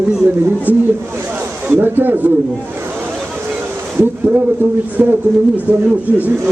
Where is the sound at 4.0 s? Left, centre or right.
Right.